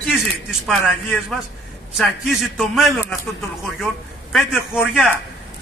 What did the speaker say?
Τσακίζει τις παραλίες μας, τσακίζει το μέλλον αυτών των χωριών, 5 χωριά.